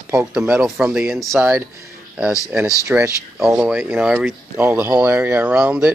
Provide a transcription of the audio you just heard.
Poke the metal from the inside, and it stretched all the way, you know, all the whole area around it.